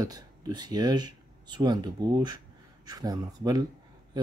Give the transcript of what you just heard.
De siège، soin de bouche شفناها من قبل.